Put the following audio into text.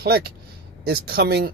Click is coming.